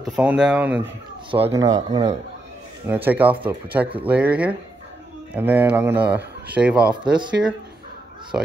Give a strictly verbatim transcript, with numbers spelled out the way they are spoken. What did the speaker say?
The phone down, and so I'm gonna I'm gonna I'm gonna take off the protected layer here, and then I'm gonna shave off this here so I